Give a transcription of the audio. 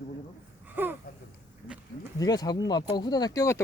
네가 잡으면 아빠가 후다닥 뛰어갔다.